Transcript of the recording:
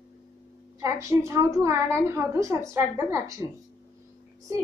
Fractions, how to add and how to subtract the fractions. See,